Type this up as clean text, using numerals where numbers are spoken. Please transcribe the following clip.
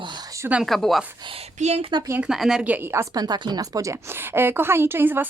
Siódemka buław. Piękna, piękna energia i as pentakli na spodzie. Kochani, część z Was